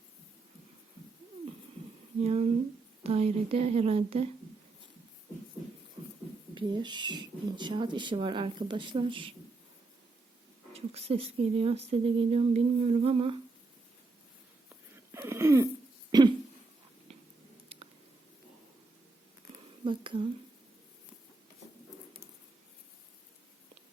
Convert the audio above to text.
Yan dairede herhalde bir inşaat işi var arkadaşlar. Çok ses geliyor. Size de geliyor mu bilmiyorum ama. Bakın.